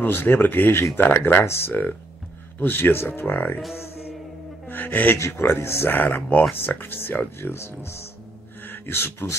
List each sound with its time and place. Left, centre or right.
0.0 s speech: left
1.4 s speech: left
1.7 s speech: left
4.6 s music: left
5.1 s speech: left
5.9 s speech: left
8.6 s speech: left